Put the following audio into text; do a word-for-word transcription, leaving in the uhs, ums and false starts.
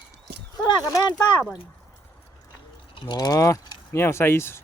ตัวนั้นก็แม่นป้าบ่นี่ บ่แนวใส่